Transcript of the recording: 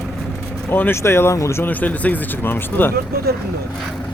13'te yalan konuş. 13'te 58'i çıkmamıştı da. 14 model bunlar.